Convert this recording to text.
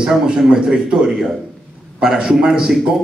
Pensamos en nuestra historia para sumarse con